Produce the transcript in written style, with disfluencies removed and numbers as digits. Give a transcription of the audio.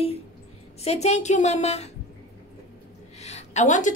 Say thank you, Mama. I want to.